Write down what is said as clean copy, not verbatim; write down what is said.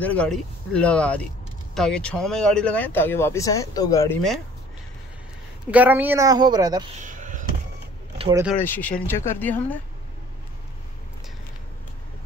इधर गाड़ी लगा दी ताकि छाँव में गाड़ी लगाएं, ताकि वापस आएँ तो गाड़ी में गर्मी ना हो ब्रदर। थोड़े थोड़े शीशे नीचे कर दिए हमने।